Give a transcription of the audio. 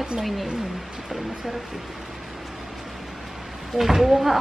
Mo iniinom. Hindi pala masarap eh. Kukuha.